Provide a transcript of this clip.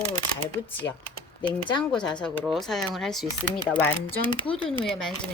잘 붙지요. 냉장고 자석으로 사용을 할 수 있습니다. 완전 굳은 후에 만지는.